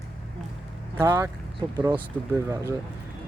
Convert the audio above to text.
Tak po prostu bywa, że